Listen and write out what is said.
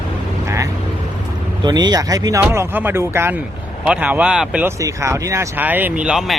นะ ตัวนี้อยากให้พี่น้องลองเข้ามาดูกัน เพราะถามว่าเป็นรถสีขาวที่น่าใช้มีล้อแม็ก